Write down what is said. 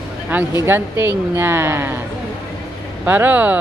Ang higanting paro.